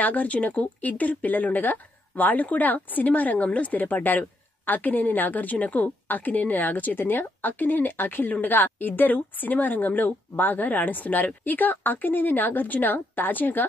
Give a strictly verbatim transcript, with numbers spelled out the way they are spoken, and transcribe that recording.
నాగార్జునకు ఇద్దరు పిల్లలుండగా వాళ్లు కూడా సినిమా రంగంలో స్థిరపడ్డారు. అక్కినేని నాగార్జునకు అక్కినేని నాగచైతన్య, అక్కినేని అఖిల్ ఉండగా ఇద్దరు సినిమా రంగంలో బాగా రాణిస్తున్నారు. ఇక అక్కినేని నాగార్జున తాజాగా